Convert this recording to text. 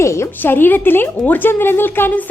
ശരീരത്തിലെ ഊർജം നിലനിൽക്കാനും.